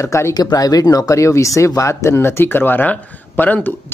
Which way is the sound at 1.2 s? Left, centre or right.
Left.